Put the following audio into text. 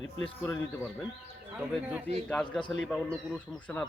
Replace করে নিতে পারবেন। তবে যদি গাছগাছালি বা অন্য কোনো সমস্যা না।